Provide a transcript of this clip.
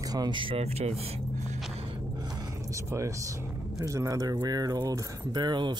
Construct of this place. There's another weird old barrel of